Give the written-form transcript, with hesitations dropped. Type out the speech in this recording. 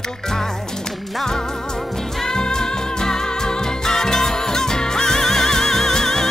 Time now. I don't know.